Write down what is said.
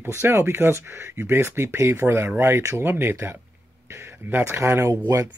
Sale because you basically paid for that right to eliminate that. And that's kind of what